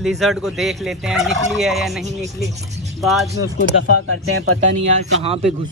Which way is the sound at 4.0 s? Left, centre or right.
Right.